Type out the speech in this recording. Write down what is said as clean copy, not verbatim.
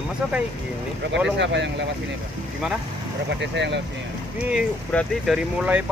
Masa kayak gini? Berapa desa Pak yang lewat sini, Pak? Gimana? Berapa desa yang lewat sini? Ini berarti dari mulai